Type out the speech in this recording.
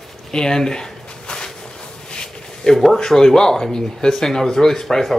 And it works really well. I mean, this thing, I was really surprised how